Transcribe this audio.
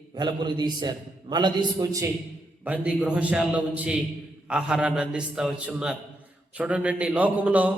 వెలుపలికి తీశారు. మళ్ళీ తీసుకొచ్చి బందీ గృహశాలలో ఉంచి ఆహారాన్ని అందిస్తూ వచ్చున్నారు. చూడండి, లోకంలో.